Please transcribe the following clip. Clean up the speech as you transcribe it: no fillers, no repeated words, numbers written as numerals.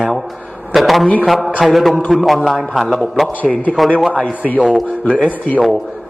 ว แต่ตอนนี้ครับ ใครระดมทุนออนไลน์ผ่านระบบบล็อกเชนที่เขาเรียกว่า ICO หรือ STO.